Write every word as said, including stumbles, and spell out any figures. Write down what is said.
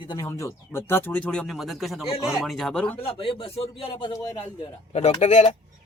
તમે સમજો, બધા થોડી થોડી અમને મદદ કરશે તો આપણું ઘર બની જાય, બરોબર? પેલા ભાઈ બસો રૂપિયા લે, પછી ઓય હાલ દેરા. ડોક્ટર રે.